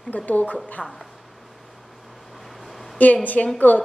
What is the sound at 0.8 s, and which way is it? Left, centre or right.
Speech, centre.